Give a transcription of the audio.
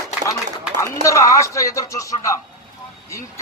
మనం అందరూ ఆశ ఎదురు చూస్తున్నాం. ఇంకా.